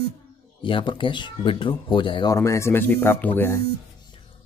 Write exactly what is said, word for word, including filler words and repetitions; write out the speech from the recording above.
यहाँ पर cash withdraw हो जाएगा और हमें S M S भी प्राप्त हो गया है।